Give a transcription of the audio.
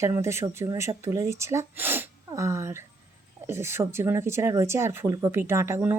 এটার মধ্যে সবজিগুলো সব তুলে দিচ্ছিলাম, আর সবজিগুলো কিছুটা রয়েছে, আর ফুলকপির ডাঁটাগুলো।